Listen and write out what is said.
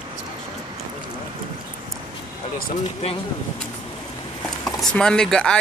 It's my nigga.